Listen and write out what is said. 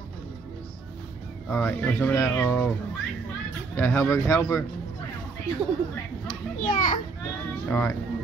All right, you want some of that? Oh. Yeah, help her, help her. Yeah. All right.